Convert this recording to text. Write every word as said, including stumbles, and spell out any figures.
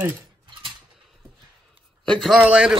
And Karl Anderson.